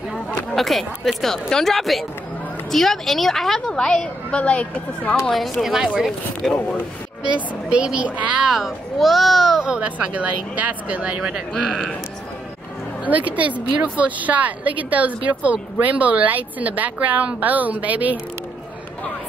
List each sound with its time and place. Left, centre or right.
0.6 s a woman's voice: centre; by 5.1 s left
5.3 s speech: centre
7.3 s a woman's voice: right
8.5 s speech: centre
9.7 s a woman's voice: right
11.2 s speech: centre
13.0 s a woman's voice: right